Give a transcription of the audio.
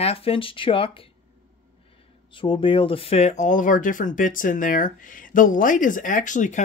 Half-inch chuck. So we'll be able to fit all of our different bits in there. The light is actually kind